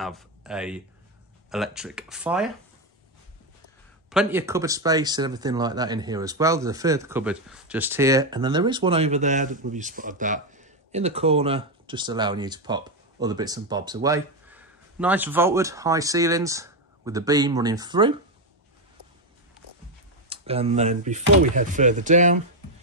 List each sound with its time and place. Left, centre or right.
0.0 s speech: centre
4.1 s speech: centre
20.2 s speech: centre